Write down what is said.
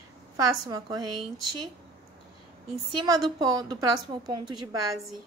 Faço uma corrente. Em cima do próximo ponto de base,